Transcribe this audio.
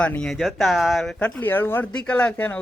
જતા કેટલી અડધી કલાક છે ને.